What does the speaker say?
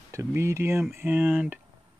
To medium and